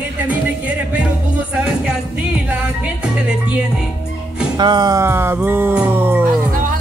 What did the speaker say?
Gente a mí me quiere, pero tú no sabes que a ti la gente te detiene. Ah, bu.